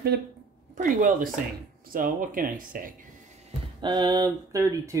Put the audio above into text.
They're pretty well the same. So what can I say? 32.